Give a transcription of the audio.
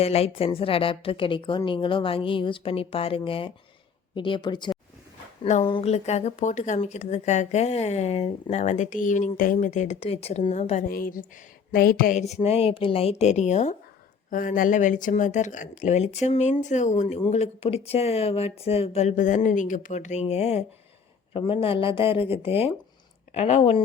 Light sensor adapter கிடைக்கும். நீங்களும் வாங்கி யூஸ் பண்ணி பாருங்கள். வீடியோ பிடிச்ச நான் உங்களுக்காக போட்டு காமிக்கிறதுக்காக நான் வந்துட்டு ஈவினிங் டைம் இதை எடுத்து வச்சுருந்தோம். பாருங்கள், நைட் ஆகிடுச்சுன்னா எப்படி லைட் எரியும், நல்ல வெளிச்சமாக தான் இருக்கும். வெளிச்சம் மீன்ஸ் உங்களுக்கு பிடிச்ச வாட்ஸ் பல்பு தானே நீங்கள் போடுறீங்க. ரொம்ப நல்லா தான் இருக்குது. ஆனால்.